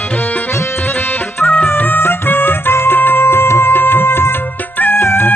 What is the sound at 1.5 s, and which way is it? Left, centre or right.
Music, left.